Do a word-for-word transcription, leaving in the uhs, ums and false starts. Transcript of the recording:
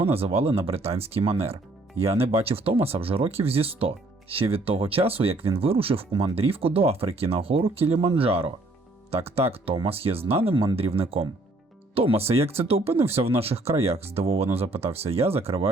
Називали на британський манер. Я не бачив Томаса вже років зі сто, ще від того часу, як він вирушив у мандрівку до Африки на гору Кіліманджаро. Так так, Томас є знаним мандрівником. "Томасе, як це ти опинився в наших краях?" – здивовано запитався я, закриваючи.